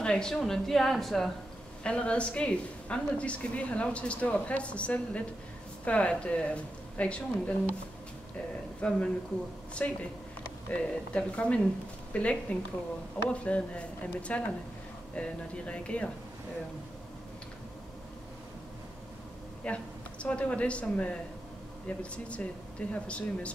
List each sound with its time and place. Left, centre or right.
0.0 s speech: centre
1.8 s a woman's voice: centre
8.8 s a woman's voice: centre
19.6 s a woman's voice: centre